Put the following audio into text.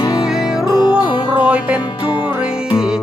ให้ร่วงโรยเป็นธุลี